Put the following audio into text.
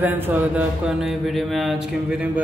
Friends, स्वागत है आपका नए वीडियो में। आज के वीडियो में।